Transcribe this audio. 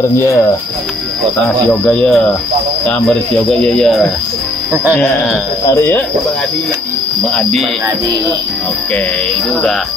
Ya. Nah, si Yoga ya. Nah, si Yoga ya ya. Ya. Hari ya? Bang Adi. Bang Adi. Bang Adi. Oke, ini udah.